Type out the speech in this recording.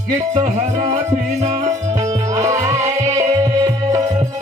कि तोहरा बिना।